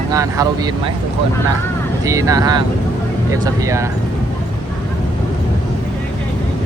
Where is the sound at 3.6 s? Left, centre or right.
Centre.